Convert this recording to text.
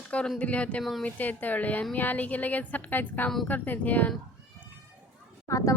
करून दिले होते, मग मी ते तळले. आणि मी आले की लगेच सटकायचं काम करते ते. आता.